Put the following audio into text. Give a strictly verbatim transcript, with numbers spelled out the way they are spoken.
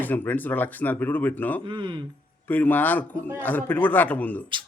Friends, రెండు లక్షన్నర పెట్టుబడి పెట్టినాం. పెట్టి మా నాన్న కు- అసలు పెట్టుబడి రావట్లే ముందు.